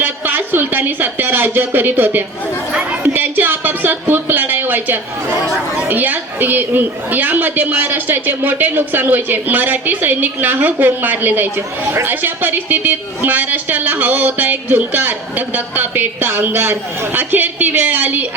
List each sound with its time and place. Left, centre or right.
0.0 s a woman's voice: right
3.0 s a sound: right
5.9 s a woman's voice: right